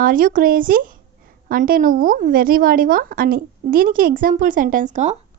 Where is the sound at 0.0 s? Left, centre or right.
Right.